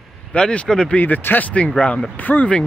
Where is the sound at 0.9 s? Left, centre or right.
Left.